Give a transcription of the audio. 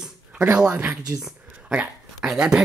I got a lot of packages. I got that package.